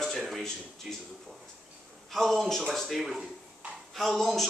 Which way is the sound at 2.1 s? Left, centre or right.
Centre.